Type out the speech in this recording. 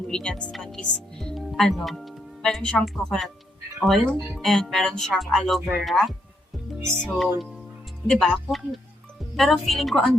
Ingredients nun is, ano, meron siyang coconut oil and meron siyang aloe vera. So, 'di ba? Pero feeling ko ang